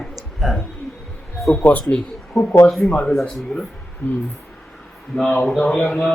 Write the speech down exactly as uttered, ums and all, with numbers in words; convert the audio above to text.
হ্যাঁ। খুব কস্টলি। খুব কস্টলি মার্বেল আছে এগুলো। হুম। না, ওটা হলে আমরা।